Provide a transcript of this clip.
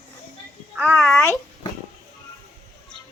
I.